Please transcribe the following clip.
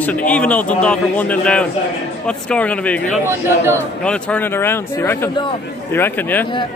Even though Dundalk are 1-0 down, what's the score going to be? You're going to turn it around, you reckon? You reckon, yeah? Yeah.